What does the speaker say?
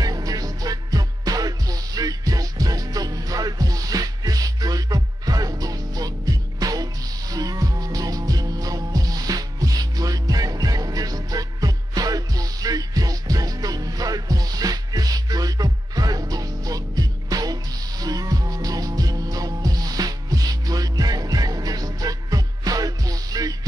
Lick the paper, lick the paper, lick straight the paper, fucking OC. Don't you know I'm super straight? Lick the paper, lick the paper, lick straight the paper, fucking OC. Don't you know I'm super straight? Lick the paper, lick.